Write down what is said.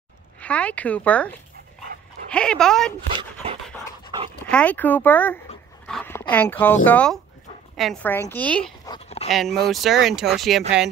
Hi, Cooper. Hey, bud. Hi, Cooper. And Coco. And Frankie. And Mooser and Toshi and Pendy.